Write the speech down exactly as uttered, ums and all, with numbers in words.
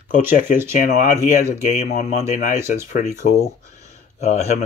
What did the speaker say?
Go check his channel out. He has a game on Monday nights that's pretty cool. Uh, him.